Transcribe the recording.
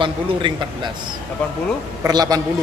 80 ring 14. 80? Per 80.